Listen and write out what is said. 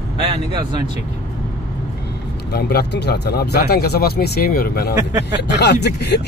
Ayağını gazdan çek. Ben bıraktım zaten abi. Zaten gaza basmayı sevmiyorum ben abi. Artık.